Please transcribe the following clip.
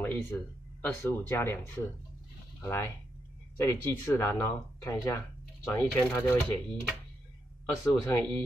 么意思？25加2次，好来，这里计次栏哦，看一下，转一圈它就会写1，25乘以1。